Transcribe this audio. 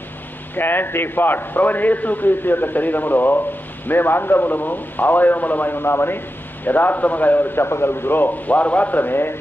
Can take part. ప్రభువైన యేసుక్రీస్తు యొక్క శరీరములో మేము అంగములము అవయవములమై ఉన్నామని యథార్థముగా ఎవరు చెప్పగలుగుతారో వారు మాత్రమే.